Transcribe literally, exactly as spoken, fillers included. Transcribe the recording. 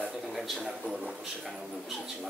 Όταν κάνεις ένα πρόλογο, όπως έκανε ο Μέμος, έτσι.